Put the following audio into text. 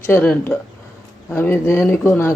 ఇచ్చారంట. అవి దేనికో నాకు.